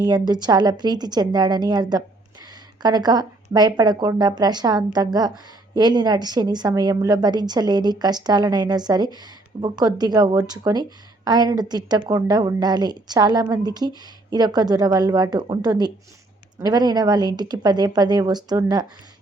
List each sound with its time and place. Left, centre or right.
0.0 s a woman's voice: centre